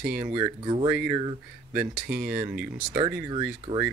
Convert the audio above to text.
10, we're at greater than 10 newtons. 30 degrees greater.